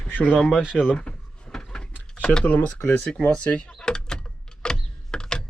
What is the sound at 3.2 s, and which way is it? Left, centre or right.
Speech, left.